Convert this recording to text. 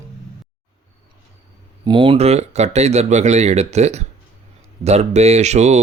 3 கட்டை தர்பங்களை எடுத்து தர்பேஷு.